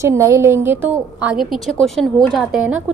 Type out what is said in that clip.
नए लेंगे तो आगे पीछे क्वेश्चन हो जाते हैं ना। कुछ।